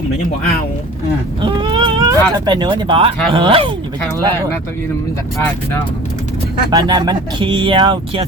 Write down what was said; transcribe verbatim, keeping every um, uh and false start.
แล้วยังบ่เอา อ่า เออไปเนื้อนี่บอ ครั้ง เฮ้ยอย่าไป ครั้งแรกนะตัวอีมันอยากอายพี่น้อง ปานนั้นมันเคี้ยวเคี้ยว